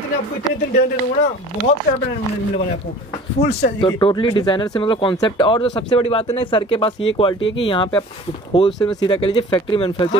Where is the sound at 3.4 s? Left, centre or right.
Left.